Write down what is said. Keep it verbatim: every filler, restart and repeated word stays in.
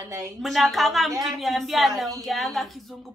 Mnakanga mkiniambia naongeanga Kizungu.